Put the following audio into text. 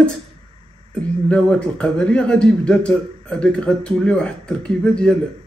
النواة القبلية غادي يبدا هذاك غتولي واحد التركيبة ديال.